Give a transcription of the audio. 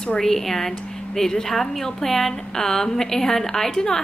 Sorority, and they did have meal plan, and I did not